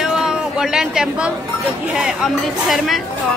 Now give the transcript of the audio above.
Golden temple जो कि है अमृतसर में। तो।